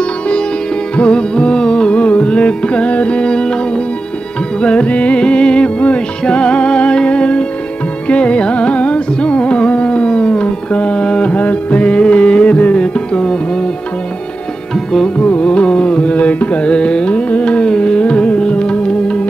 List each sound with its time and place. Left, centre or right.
0.9 s music: left
1.9 s music: left
3.3 s music: centre
15.1 s music: left
16.6 s carnatic music: left